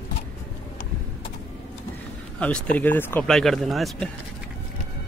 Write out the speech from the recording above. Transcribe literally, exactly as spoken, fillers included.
अब इस तरीके से इसको अप्लाई कर देना है इस पर।